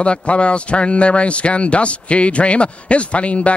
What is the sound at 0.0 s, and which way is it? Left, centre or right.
A man's voice, left.